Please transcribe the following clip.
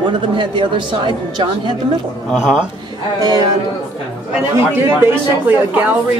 One of them had the other side, and John had the middle. Uh-huh. And he did basically a gallery.